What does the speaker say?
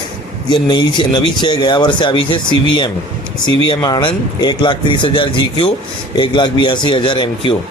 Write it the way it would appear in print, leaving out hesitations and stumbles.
જે નવી છે, ગયા વર્ષે આવી છે. CVM Anand, 1,30,000 GQ, 1,82,000 MQ.